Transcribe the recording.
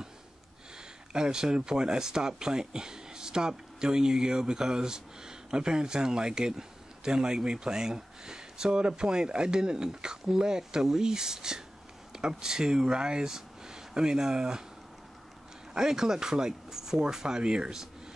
At a certain point, I stopped doing Yu-Gi-Oh! Because my parents didn't like it, didn't like me playing. So at a point, I didn't collect at least up to Rise. I mean, I didn't collect for like 4 or 5 years.